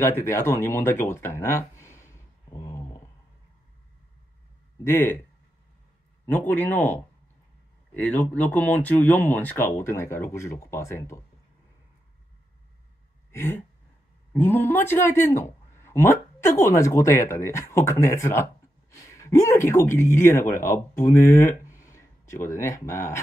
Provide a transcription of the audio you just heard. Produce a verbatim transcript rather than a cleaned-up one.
ってて、あとのに問だけ合うてたんやな。うん、で、残りの、えー、ろく問中よん問しか合うてないからろくじゅうろくパーセント。え？ に問間違えてんの？全く同じ答えやったで。他のやつら。みんな結構ギリギリやな、これ。あっぶねえ。ということでね、まあ。